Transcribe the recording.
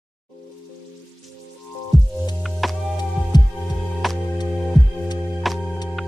(no speech)